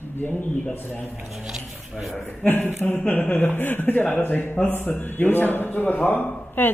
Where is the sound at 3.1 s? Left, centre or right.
Left.